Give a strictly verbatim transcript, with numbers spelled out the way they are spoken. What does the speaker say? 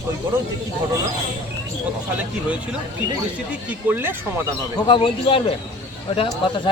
ওই করো যে কি ঘটনা, কত সালে কি হয়েছিল, কি পরিস্থিতি, কি করলে সমাধান হবে। খোকা বলতে পারবে ওটা কত?